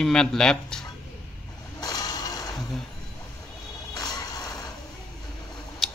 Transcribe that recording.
Mat left. Okay.